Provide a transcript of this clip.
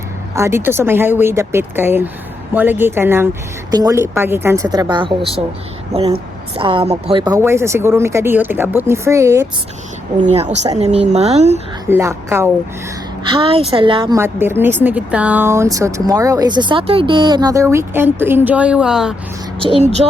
Dito sa may highway dapit kay mo lagi ka ng tinguli pagikan sa trabaho. So mo lang magpahuway-pahuway sa siguro mi kadiyo tig-abot ni Fritz. Unya usa na mi mang lakaw. Hi, salamat. Biyernes na gid town. So tomorrow is a Saturday, another weekend to enjoy.